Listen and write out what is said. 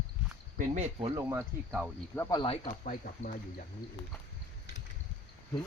เป็นเมฆฝนลงมาที่เก่าอีก แล้วก็ไหลกลับไปกลับมาอยู่อย่างนี้เอง เห็น